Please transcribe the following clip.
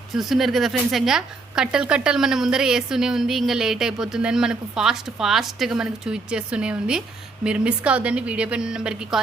చూస్తున్నారు కదా ఫ్రెండ్స్, ఇంకా కట్టలు కట్టలు మన ముందర వేస్తూనే ఉంది. ఇంకా లేట్ అయిపోతుందని మనకు ఫాస్ట్గా మనకు చూపించేస్తూనే ఉంది. మీరు మిస్ కావద్దండి. వీడియో పైన నెంబర్కి కాల్.